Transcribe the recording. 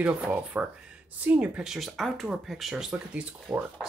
Beautiful for senior pictures, outdoor pictures. Look at these corks.